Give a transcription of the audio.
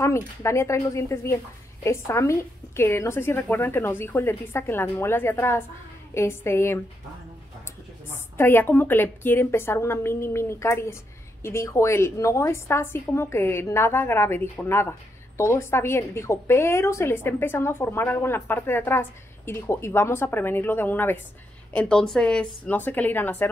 Sammy, Dania trae los dientes bien. Es Sammy, que no sé si recuerdan que nos dijo el dentista que en las muelas de atrás, traía como que le quiere empezar una mini, mini caries. Y dijo él, no está así como que nada grave, dijo, nada, todo está bien. Dijo, pero se le está empezando a formar algo en la parte de atrás. Y dijo, y vamos a prevenirlo de una vez. Entonces, no sé qué le irán a hacer.